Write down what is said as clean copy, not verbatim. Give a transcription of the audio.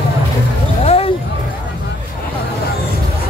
Nee.